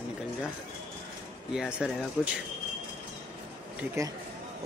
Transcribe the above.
निकल जा, ये ऐसा रहेगा कुछ, ठीक है।